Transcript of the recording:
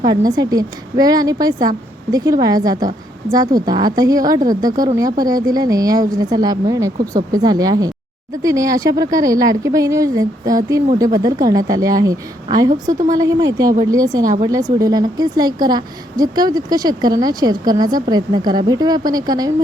काढण्यासाठी वेळ आणि पैसा देखील वाया जात जात होता. आता ही अट रद्द करून या पर्याय दिल्याने या योजनेचा लाभ मिळणे खूप सोपे झाले आहे. पद्धतीने अशा प्रकारे लाडकी बहीण योजनेत तीन मोठे बदल करण्यात आले आहे. I hope so तुम्हाला ही माहिती आवडली असेल. आवडल्यास व्हिडिओला नक्कीच लाईक करा. जितकं तितकं शेतकऱ्यांना शेअर करण्याचा प्रयत्न करा. भेटूया आपण एका नवीन.